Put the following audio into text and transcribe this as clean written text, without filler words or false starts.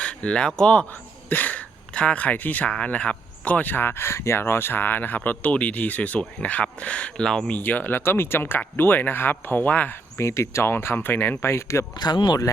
แล้วก็ ถ้าใครที่ช้านะครับ ก็ช้าอย่ารอช้านะครับรถตู้ดีๆสวยๆนะครับ เรามีเยอะแล้วก็มีจำกัดด้วยนะครับ เพราะว่ามีติดจองทำไฟแนนซ์ไปเกือบทั้งหมดแล้ว